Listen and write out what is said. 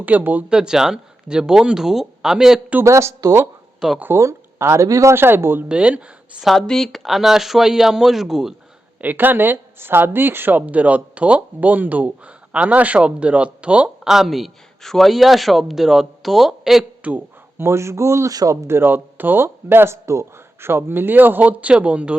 বলতে চান যে বন্ধু আমি একটু ব্যস্ত, তখন আরবি ভাষায় বলবেন সাদিক আনা সোয়াইয়া মশগুল। এখানে সাদিক শব্দের অর্থ বন্ধু, আনা শব্দের অর্থ আমি, সোয়াইয়া শব্দের অর্থ একটু, মশগুল শব্দের অর্থ ব্যস্ত। সব মিলিয়ে হচ্ছে বন্ধু।